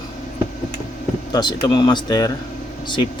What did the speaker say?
Tapos ito mga master, safety.